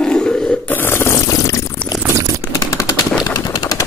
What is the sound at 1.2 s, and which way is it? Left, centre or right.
Pour, left.